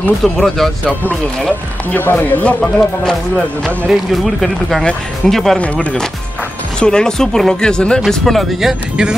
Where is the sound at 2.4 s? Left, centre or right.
Centre.